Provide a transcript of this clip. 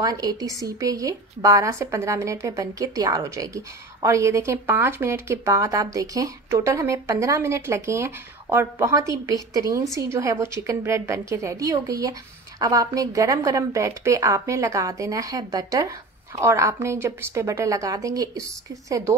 180 C पे ये 12 से 15 मिनट में बन के तैयार हो जाएगी। और ये देखें 5 मिनट के बाद आप देखें टोटल हमें 15 मिनट लगे हैं और बहुत ही बेहतरीन सी जो है वो चिकन ब्रेड बन के रेडी हो गई है। अब आपने गरम गरम ब्रेड पे आपने लगा देना है बटर, और आपने जब इस पे बटर लगा देंगे इससे 2